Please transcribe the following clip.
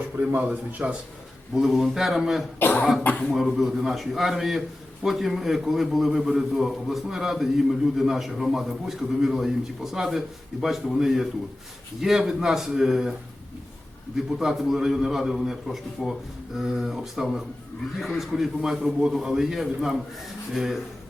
Приймали свій час, були волонтерами, багато допомоги робили для нашої армії. Потім, коли були вибори до обласної ради, їм люди, наша громада Буська довірила їм ті посади, і бачите, вони є тут. Є від нас депутати були районної ради, вони трошки по обставинах від'їхали скоріше, бо мають роботу, але є від нам.